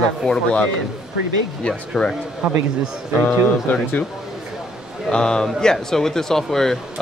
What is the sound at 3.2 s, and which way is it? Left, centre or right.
Speech, left.